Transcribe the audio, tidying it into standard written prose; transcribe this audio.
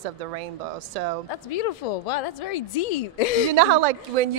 Of the rainbow. So that's beautiful. Wow, that's very deep. You know how like when you